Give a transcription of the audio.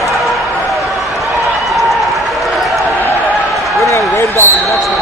We're gonna wait about the next one.